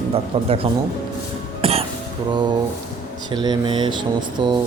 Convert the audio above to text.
Doctor দেখানো, পুরো ছেলে মেয়ে সমস্ত।